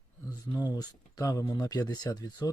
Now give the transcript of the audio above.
Знову ставимо на 50%.